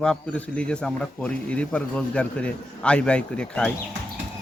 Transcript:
বাপ করে চলে গেছে, আমরা করি, এরই পরে রোজগার করে আয় ব্যয় করে খাই।